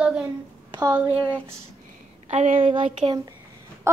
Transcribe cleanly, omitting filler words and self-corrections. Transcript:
Logan Paul lyrics. I really like him.